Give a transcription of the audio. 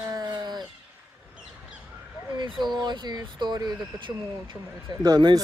Міфологію, історію, типу, чому це? Да, на.